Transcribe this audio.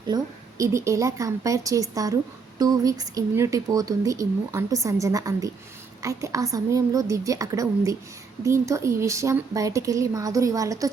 లో ఇది ఎలా కంపేర్ చేస్తారు, 2 వీక్స్ ఇమ్యూనిటీ పోతుంది ఇమ్ము అంటూ సంజన అంది. అయితే ఆ సమయంలో దివ్య అక్కడ ఉంది. దీంతో ఈ విషయం బయటకెళ్ళి మాధురి వాళ్ళతో.